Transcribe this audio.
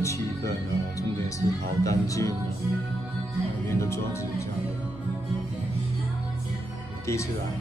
气氛哦，重点是好干净哦，里面的桌子这样的，第一次来。